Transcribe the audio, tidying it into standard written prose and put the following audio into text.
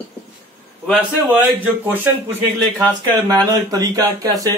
वैसे वर्ड जो क्वेश्चन पूछने के लिए खासकर मैनर, तरीका कैसे।